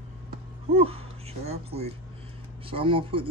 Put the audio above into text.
Whew, child, please. So I'm gonna put